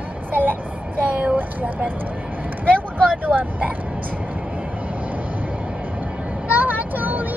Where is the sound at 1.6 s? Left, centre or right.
Right.